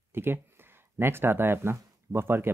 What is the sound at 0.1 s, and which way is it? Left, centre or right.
Speech, right.